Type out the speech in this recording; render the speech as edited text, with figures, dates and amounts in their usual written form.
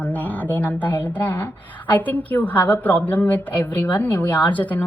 ಮೊನ್ನೆ. ಅದೇನಂತ ಹೇಳಿದ್ರೆ, "I think you have a problem with everyone." ನೀವು ಯಾರ ಜೊತೆನೂ.